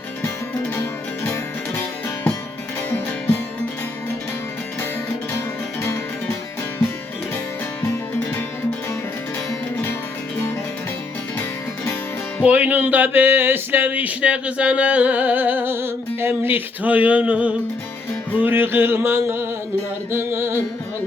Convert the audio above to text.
Boynunda beslemiş ne kız anam, emlik toyunu, huri kılman anlardan.